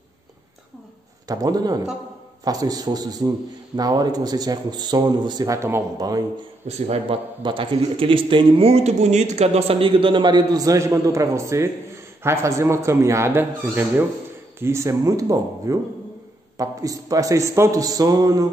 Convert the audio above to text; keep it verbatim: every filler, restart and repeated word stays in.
Tá bom. Tá bom, dona Ana? Tá bom. Faça um esforçozinho. Na hora que você estiver com sono, você vai tomar um banho, você vai botar aquele, aquele tênis muito bonito que a nossa amiga Dona Maria dos Anjos mandou pra você. Vai fazer uma caminhada, entendeu? Que isso é muito bom, viu? Você espanta o sono.